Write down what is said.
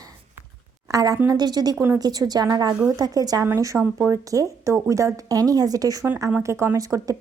আর আপনাদের যদি কোনো কিছু জানার আগ্রহ থাকে জার্মানি সম্পর্কে, তো without any hesitation আমাকে কমেন্টস করতে।